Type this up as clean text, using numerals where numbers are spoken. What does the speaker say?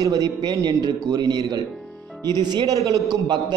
ஆசீர்வதிப்பேன் என்று கூறினீர்கள். இது சீடர்களுக்கும் பக்தர்களுக்கும்.